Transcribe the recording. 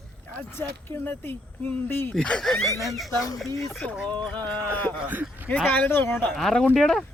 ആരുടെ കുണ്ടിയാടാ?